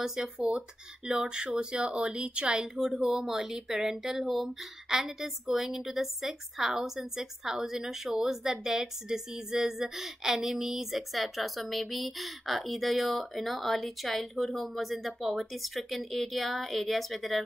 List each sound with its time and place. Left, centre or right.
0.0 s speech: centre
0.5 s speech: right; by 17.4 s centre